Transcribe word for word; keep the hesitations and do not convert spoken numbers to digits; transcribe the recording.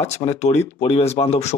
মানে তড়িৎ, পরিবেশ বান্ধব।